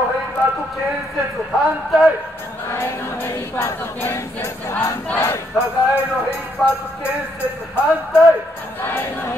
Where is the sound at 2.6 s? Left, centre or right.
Left.